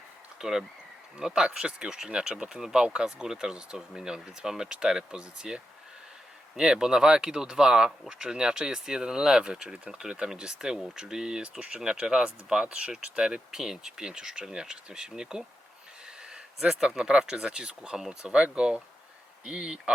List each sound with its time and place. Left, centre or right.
0.3 s speech: centre